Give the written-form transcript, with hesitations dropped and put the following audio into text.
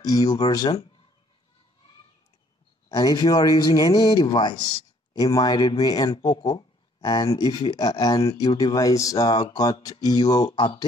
EU version. And if you are using any device, Mi, Redmi and Poco, and if you, and your device got EU